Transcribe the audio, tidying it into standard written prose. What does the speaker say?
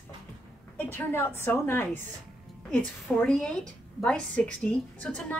It turned out so nice. It's 48 by 60, so it's a